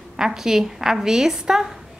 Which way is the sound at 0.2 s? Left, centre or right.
Centre.